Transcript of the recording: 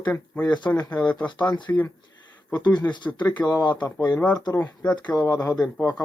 Моєї сонячної електростанції потужністю 3 кВт по інвертору, 5 кВт годин по акумулятору.